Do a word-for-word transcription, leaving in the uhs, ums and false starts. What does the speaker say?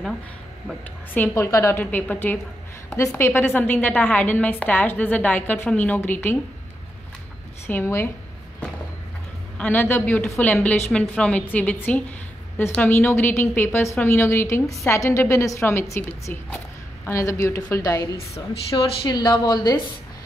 Now, but same polka dotted paper tape. This paper is something that I had in my stash. This is a die cut from Eno Greeting. Same way. Another beautiful embellishment from Itsy Bitsy. This is from Eno Greeting, papers from Eno Greeting. Satin ribbon is from Itsy Bitsy. Another beautiful diary. So I'm sure she'll love all this.